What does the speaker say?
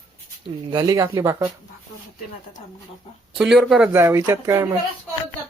झाली का आपली भाकर? भाकर होते ना आता, थांब ना बापा. चुलीवर करत जाय, विचार काय मग. करत.